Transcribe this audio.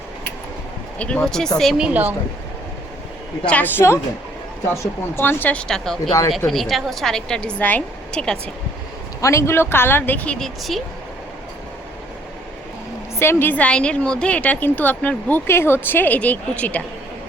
এগুলো হচ্ছে semi long. 450 টাকা। ওকে, দেখেন এটা হচ্ছে আরেকটা ডিজাইন, ঠিক আছে। অনেকগুলো কালার দেখিয়ে দিচ্ছি সেম ডিজাইনের মধ্যে। এটা কিন্তু আপনার বুকে হচ্ছে এই যে এই কুচিটা।